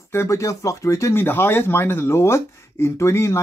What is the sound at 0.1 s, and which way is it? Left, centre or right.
Speech, left.